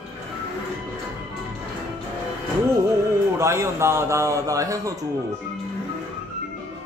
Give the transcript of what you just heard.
오오오, 라이언 나 해서 줘.